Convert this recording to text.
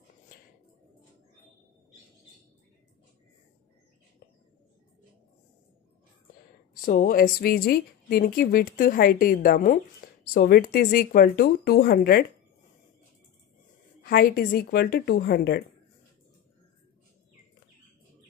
So SVG దీనికి width height ఇద్దాము. So width is equal to 200, height is equal to 200.